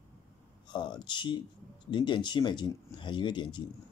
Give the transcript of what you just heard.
0.7美金，还一个点击。